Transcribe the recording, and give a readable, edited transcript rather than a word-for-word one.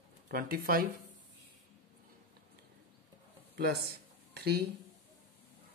25 plus 3.